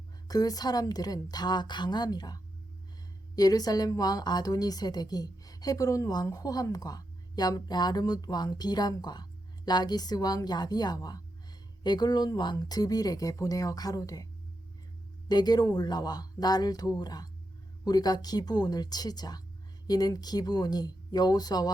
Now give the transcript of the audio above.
그 사람들은 다 강함이라. 예루살렘 왕 아도니세덱이 헤브론 왕 호함과 야르뭇 왕 비람과 라기스 왕 야비아와 에글론 왕 드빌에게 보내어 가로되 내게로 올라와 나를 도우라. 우리가 기브온을 치자. 이는 기브온이 여호수아와